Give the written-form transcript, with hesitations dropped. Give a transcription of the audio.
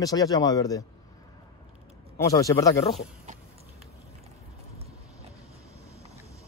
Me salía llama verde. Vamos a ver si es verdad que es rojo.